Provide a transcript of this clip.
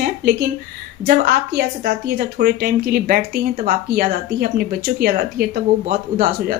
हैं, लेकिन जब आपकी याद सताती है, जब थोड़े टाइम के लिए बैठते हैं तब आपकी याद आती है, अपने बच्चों की याद आती है, तब वो बहुत उदास हो जाते।